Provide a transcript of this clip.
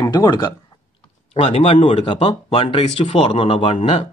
കൊടുക്കുക. ആദ്യം 1 കൊടുക്കുക. അപ്പം 1 raised to 4 എന്ന് പറഞ്ഞാൽ 1.